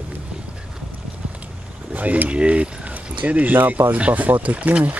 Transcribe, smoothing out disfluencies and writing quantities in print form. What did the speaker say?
Daquele jeito. Aquele jeito. Dá uma pausa pra foto aqui, né?